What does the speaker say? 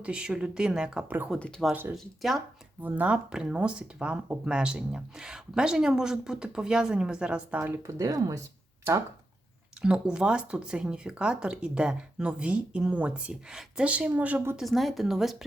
Що людина, яка приходить в ваше життя, вона приносить вам обмеження. Обмеження можуть бути пов'язані, ми зараз далі подивимось, так? Ну, у вас тут сигніфікатор іде нові емоції. Це ще й може бути, знаєте, нове сприйняття.